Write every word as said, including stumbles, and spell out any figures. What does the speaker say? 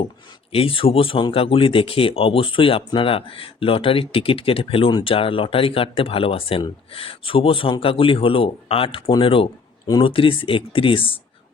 এই শুভ সংখ্যাগুলি দেখে অবশ্যই আপনারা লটারির টিকিট কেটে ফেলুন যারা লটারি কাটতে ভালোবাসেন। শুভ সংখ্যাগুলি হলো আট, পনেরো, উনত্রিশ, একত্রিশ।